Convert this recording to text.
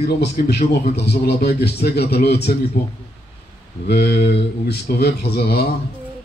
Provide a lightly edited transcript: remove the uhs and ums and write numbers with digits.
לא מסכים בשום אופן, תחזור לבית, יש סגר, אתה לא יוצא מפה. והוא מסתובב חזרה.